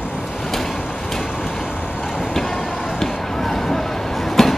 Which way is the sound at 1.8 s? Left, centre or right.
Left.